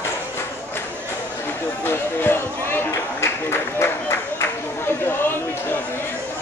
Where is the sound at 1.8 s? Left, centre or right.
Left.